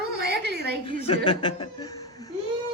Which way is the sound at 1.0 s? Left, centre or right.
Centre.